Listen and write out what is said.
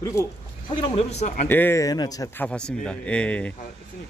그리고 확인 한번 해보셨어요? 예, 얘는 다 봤습니다. 예. 다 했으니까.